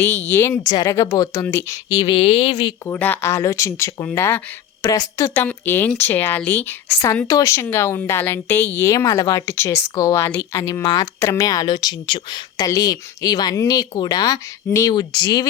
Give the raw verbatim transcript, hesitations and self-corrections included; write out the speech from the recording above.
ఏం జరగబోతుంది, ఇవేవి కూడా ఆలోచించకుండా ప్రస్తుతం ఏం చేయాలి, సంతోషంగా ఉండాలంటే ఏం అలవాటు చేసుకోవాలి అని మాత్రమే ఆలోచించు తల్లి. ఇవన్నీ కూడా నీవు జీవి.